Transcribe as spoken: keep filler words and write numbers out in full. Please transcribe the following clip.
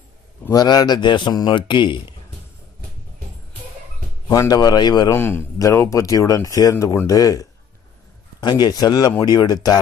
வராட தேசம் நோக்கி பாண்டவர் ஐவரும் திரௌபதியுடன் சேர்ந்து கொண்டு அங்கே செல்ல முடிவெடுத்தார்.